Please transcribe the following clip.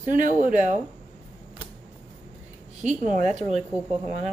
Sudowoodo. Heatmor, that's a really cool Pokemon. I